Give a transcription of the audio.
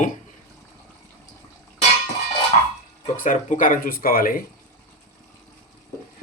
ఒకసారి ఉప్పు కారం చూసుకోవాలి.